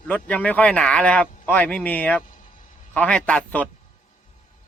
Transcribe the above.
รถยังไม่ค่อยหนาเลยครับ อ้อยไม่มีครับ เขาให้ตัดสด